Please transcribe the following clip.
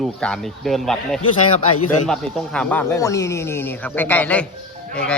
ดูการนี่เดินวัดเลย อยู่ไสครับไอ้อยู่ไส เดินวัดนี่ตรงข้ามบ้านเลย โอ้นี่นี่นี่นี่ครับใกล้ๆเลยใกล้